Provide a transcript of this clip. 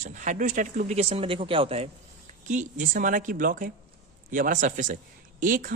Hydrostatic lubrication में देखो क्या होता है कि जैसे हमारा की ब्लॉक है, ये हमारा सरफेस है, एक।